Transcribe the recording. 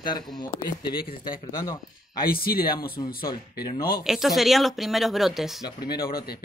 Como este ve que se está despertando, ahí sí le damos un sol, pero no. Estos serían los primeros brotes. Los primeros brotes.